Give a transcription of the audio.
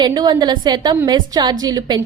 200% mess ఛార్జీలు.